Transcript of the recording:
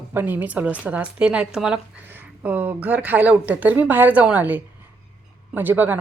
गप्पा नेहमी चालू असतात. आज ते नाहीत तर मला घर खायला उठतं, तर मी बाहेर जाऊन आले. म्हणजे बघा ना.